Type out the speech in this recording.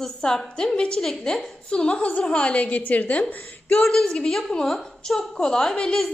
Serptim ve çilekli sunuma hazır hale getirdim. Gördüğünüz gibi yapımı çok kolay ve lezzetli.